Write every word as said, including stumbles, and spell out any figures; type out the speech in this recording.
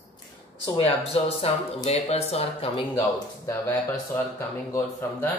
So we observe some vapors are coming out. The vapors are coming out from the